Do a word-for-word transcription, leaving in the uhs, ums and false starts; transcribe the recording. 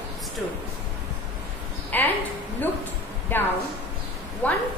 Stood and looked down. One.